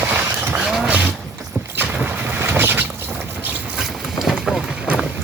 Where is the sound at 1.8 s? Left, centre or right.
Right.